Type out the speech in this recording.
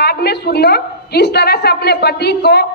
बाद में सुनना किस तरह से अपने पति को।